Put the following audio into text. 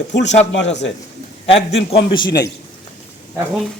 ফুল 7 মাস আছে, একদিন কম বেশি নেই। এখন।